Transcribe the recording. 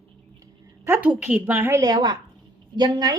ถ้าถูกขีดมาให้แล้วอะ ยังไง